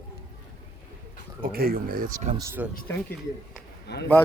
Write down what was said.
Okay, Junge, jetzt kannst du. Ich danke dir.